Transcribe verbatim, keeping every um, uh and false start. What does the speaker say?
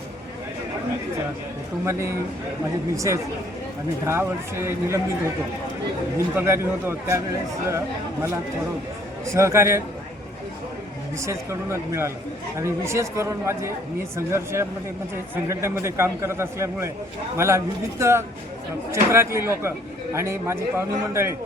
कुटुंबाने माझी मिसेस, आम्ही दहा वर्षे निलंबित होतो, बिनपगारी होतो. त्यावेळेस अ, मला थोडं सहकार्य विशेषकडूनच मिळालं आणि विशेष करून माझे मी संघर्षामध्ये म्हणजे संघटनेमध्ये काम करत असल्यामुळे मला विविध क्षेत्रातली लोक आणि माझी पाहुणे मंडळी.